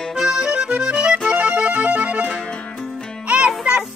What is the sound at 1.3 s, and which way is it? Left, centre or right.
Music, right.